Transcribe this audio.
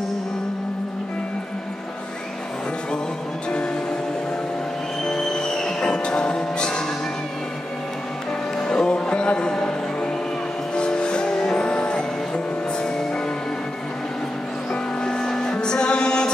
It won't do, no time soon. Nobody knows what I'm going through. 'Cause I'm